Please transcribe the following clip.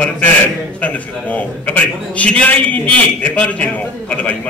れて来たんですけども、やっぱり知り合いにネパール人の方がいま